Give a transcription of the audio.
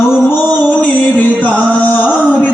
মনের দ্বার।